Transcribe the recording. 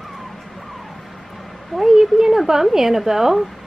Why are you being a bum, Annabelle?